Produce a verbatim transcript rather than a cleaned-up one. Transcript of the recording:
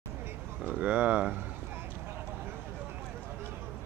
Yeah.